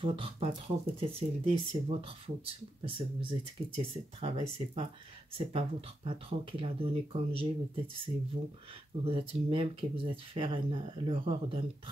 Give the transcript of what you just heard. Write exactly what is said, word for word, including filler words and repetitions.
Votre patron, peut-être, il dit c'est votre faute parce que vous êtes quitté ce travail, c'est pas c'est pas votre patron qui l'a donné congé, peut-être c'est vous, vous êtes même qui vous êtes faire l'erreur d'un.